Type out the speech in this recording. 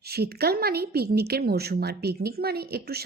শীতকাল মানেই পিকনিকের মরশুম, আর পিকনিক মানে একটু।